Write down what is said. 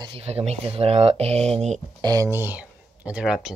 Let's see if I can make this without any interruptions.